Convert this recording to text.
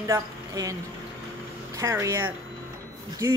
Up and carry out. Do